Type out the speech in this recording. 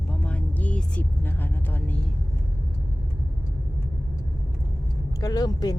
ประมาณ 20 นะคะณตอนนี้ ก็เริ่มเป็น